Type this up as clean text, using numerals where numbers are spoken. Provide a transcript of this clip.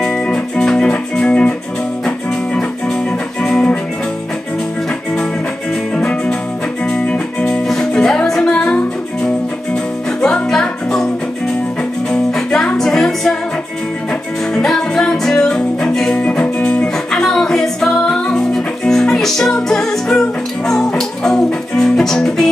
Well, there was a man, walked like a fool, blind to himself, another blind to you, and all his fault, and your shoulders grew, oh, oh, but you could be.